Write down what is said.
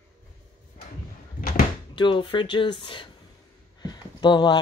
Dual fridges, the